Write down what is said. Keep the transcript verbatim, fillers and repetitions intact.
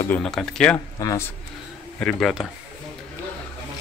На катке у нас ребята.